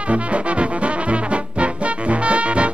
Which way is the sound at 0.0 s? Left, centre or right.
Right.